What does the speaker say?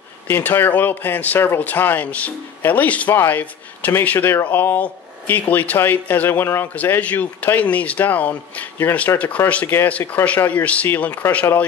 The entire oil pan several times, at least 5, to make sure they are all equally tight as I went around, because as you tighten these down, you're going to start to crush the gasket, crush out your sealant, crush out all